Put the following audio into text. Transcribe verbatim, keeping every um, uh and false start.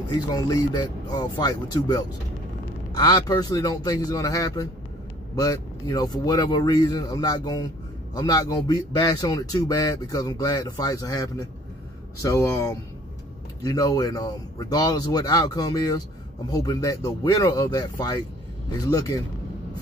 He's gonna leave that uh, fight with two belts. I personally don't think it's gonna happen, but you know, for whatever reason, I'm not gonna I'm not gonna be bash on it too bad because I'm glad the fights are happening. So um, you know, and um, regardless of what the outcome is, I'm hoping that the winner of that fight is looking.